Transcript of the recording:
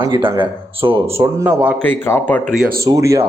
வாங்கிட்டாங்க. ஸோ சொன்ன வாக்கை காப்பாற்றிய சூர்யா.